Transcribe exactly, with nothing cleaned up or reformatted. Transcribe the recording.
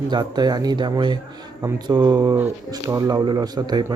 जातय आणि त्यामुळे आमचो स्टॉल लावलेलो असता थंय पण.